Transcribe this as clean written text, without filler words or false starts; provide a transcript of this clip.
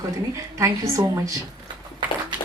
Thank you so much.